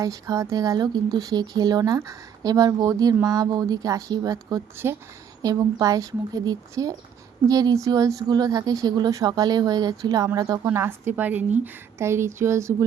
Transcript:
পায়েস খাওয়াতে গেল, কিন্তু সে খেলো না। এবার বৌদির মা বৌদিকে আশীর্বাদ করছে এবং পায়েস মুখে দিচ্ছে। যে রিচুয়ালসগুলো থাকে সেগুলো সকালে হয়ে গেছিলো, আমরা তখন আসতে পারিনি, তাই রিচুয়ালসগুলো।